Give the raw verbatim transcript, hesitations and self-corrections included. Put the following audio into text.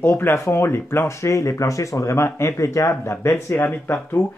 Au plafond, les planchers, les planchers sont vraiment impeccables, de la belle céramique partout.